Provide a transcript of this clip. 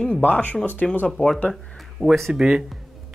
Embaixo nós temos a porta USB.